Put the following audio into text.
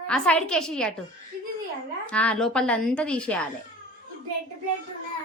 ఆ సైడ్కి వేసి అటు. లోపలంతా తీసేయాలి. Blood blood.